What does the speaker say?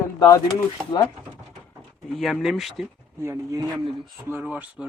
Daha demin uçtular. Yemlemiştim. Yani yeni yemledim. Suları var, suları.